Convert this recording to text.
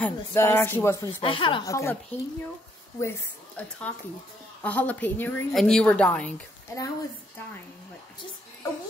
That actually was pretty spicy. I had a jalapeno with a taki. A jalapeno ring. And you were dying. And I was dying, but just.